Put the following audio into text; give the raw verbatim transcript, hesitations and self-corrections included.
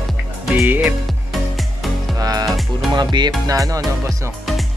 B F. Saka puro mga B F na ano, ano boss, no?